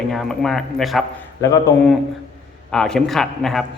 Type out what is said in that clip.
งามมากๆนะครับ แล้วก็ตรง เข็มขัดนะครับ